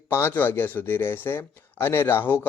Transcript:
5 વાગ્યા સુધી રહેશે અને રાહુ.